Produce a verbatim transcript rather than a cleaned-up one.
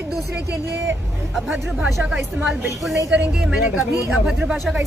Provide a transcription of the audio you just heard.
एक दूसरे के लिए अभद्र भाषा का इस्तेमाल बिल्कुल नहीं करेंगे। मैंने कभी अभद्र भाषा का।